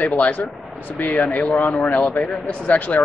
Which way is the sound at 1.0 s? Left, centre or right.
Left.